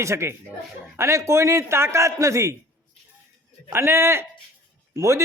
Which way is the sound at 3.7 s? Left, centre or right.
Right.